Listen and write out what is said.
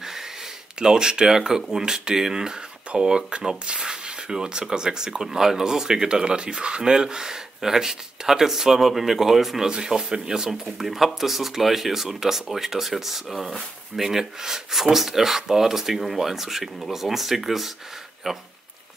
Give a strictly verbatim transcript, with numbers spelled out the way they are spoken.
Lautstärke und den Power-Knopf für circa sechs Sekunden halten. Also es reagiert da relativ schnell. Hat jetzt zweimal bei mir geholfen, also ich hoffe, wenn ihr so ein Problem habt, dass das gleiche ist und dass euch das jetzt äh, Menge Frust erspart, das Ding irgendwo einzuschicken oder sonstiges. Ja.